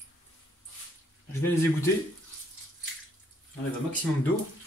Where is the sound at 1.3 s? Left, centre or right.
Centre.